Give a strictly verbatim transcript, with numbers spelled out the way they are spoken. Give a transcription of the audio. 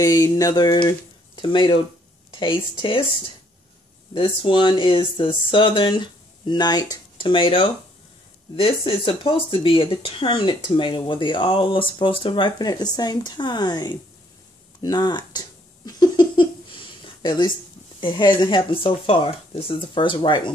Another tomato taste test. This one is the Southern Night tomato. This is supposed to be a determinate tomato where they all are supposed to ripen at the same time. Not. At least it hasn't happened so far. This is the first ripe one.